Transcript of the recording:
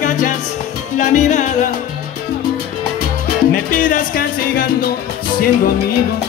Agachas la mirada, me pidas castigando siendo amigo.